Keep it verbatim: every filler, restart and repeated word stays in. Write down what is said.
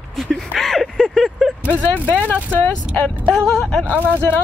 We zijn bijna thuis en Ella en Anna zijn aan